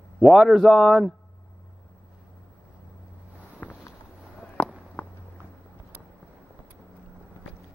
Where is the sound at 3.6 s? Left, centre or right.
Left.